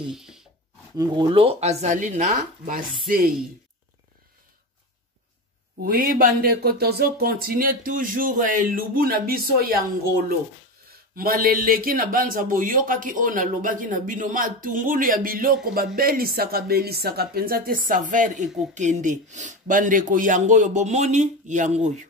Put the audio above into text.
Ngolo azali na bazei. Oui, bandeko, tozo continuer toujours elubu na biso ya ngolo. Mbala eleki na banza boyokaki oyo nalobaki na bino, matungulu ya biloko babelisaka belisaka mpenza te, saveur ekokende. Bandeko, yango oyo bomoni yango oyo.